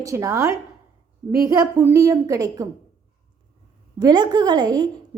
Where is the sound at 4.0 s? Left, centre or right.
Centre.